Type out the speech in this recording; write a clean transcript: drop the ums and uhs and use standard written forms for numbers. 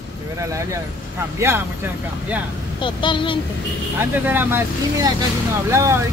De ver a la Elia cambiada, mucha cambiada. Totalmente. Antes era más tímida, casi no hablaba.